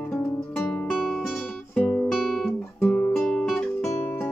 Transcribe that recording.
(no speech)